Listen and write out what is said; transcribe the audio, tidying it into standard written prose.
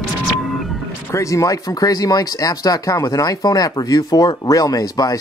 Crazy Mike from CrazyMikesApps.com with an iPhone app review for Railmaze by